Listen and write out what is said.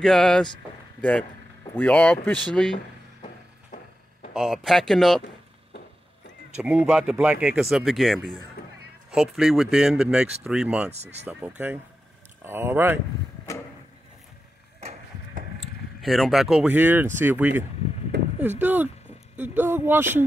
Guys, that we are officially packing up to move out to Blackacres of the Gambia. Hopefully within the next 3 months and stuff, okay? All right. Head on back over here and see if we can. Is Doug washing?